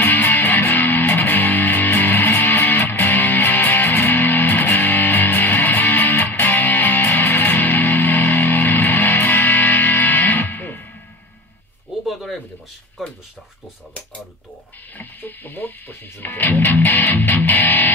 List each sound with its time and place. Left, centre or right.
0.0 s music: left
12.1 s a sound: centre
15.0 s music: left